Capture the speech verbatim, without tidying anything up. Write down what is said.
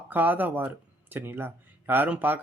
பார்க்காதவாறு, சரிங்களா? யாரும் பார்க்க.